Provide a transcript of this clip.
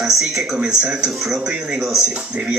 Así que comenzar tu propio negocio debía.